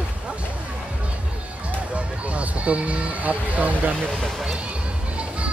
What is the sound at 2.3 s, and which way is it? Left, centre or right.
Speech, right.